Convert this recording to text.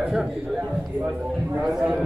Sure.